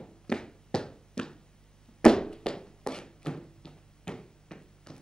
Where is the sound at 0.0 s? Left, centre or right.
Left.